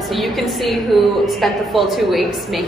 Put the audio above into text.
So you can see who spent the full 2 weeks making.